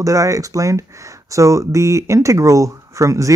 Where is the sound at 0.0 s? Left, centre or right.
Right.